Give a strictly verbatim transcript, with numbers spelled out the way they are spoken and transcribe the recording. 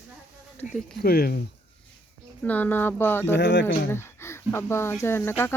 একটু দেখে। কই যাবো? না না আব্বা, দরকার নাই। আব্বা যায় না কাকা।